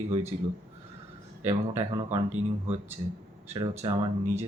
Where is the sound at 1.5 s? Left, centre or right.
Right.